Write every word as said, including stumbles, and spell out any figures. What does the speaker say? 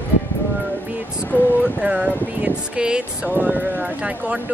Uh, be it score, uh, be it skates or uh, taekwondo.